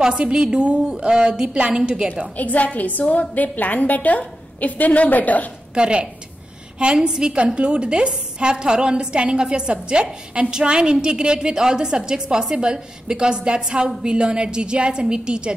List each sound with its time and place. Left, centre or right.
0.0 s a woman's voice: right
2.3 s a woman's voice: left
5.8 s a woman's voice: right